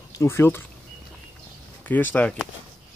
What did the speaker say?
O filtro que está aqui.